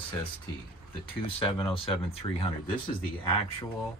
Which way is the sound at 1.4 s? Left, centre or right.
Centre.